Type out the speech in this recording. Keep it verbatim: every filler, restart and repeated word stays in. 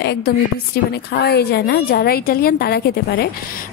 একদমই বিশ্রী, মানে খাওয়াই যায় না। যারা ইটালিয়ান তারা খেতে পারে।